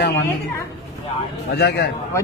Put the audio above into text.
वजह क्या है?